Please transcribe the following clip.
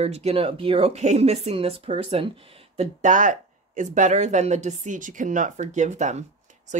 You're okay missing this person. That is better than the deceit. You cannot forgive them. So